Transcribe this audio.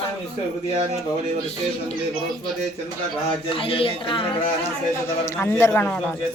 హృదయాని భవని వర్షే సందే బృహస్పతే చంద్రరాజయ్యని చంద్రగ్రహణ. అందరు కనబడాలి.